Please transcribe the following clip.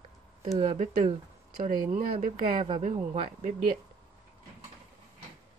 Từ bếp từ cho đến bếp ga và bếp hồng ngoại, bếp điện.